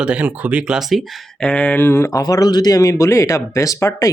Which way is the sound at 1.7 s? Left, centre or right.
Left.